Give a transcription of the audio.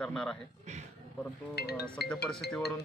करणार आहे. परंतु सध्या परिस्थितीवरून.